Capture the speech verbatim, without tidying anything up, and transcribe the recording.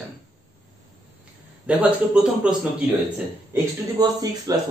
দেখো আজকে প্রথম প্রশ্ন কি রয়েছে, x to the power six plus.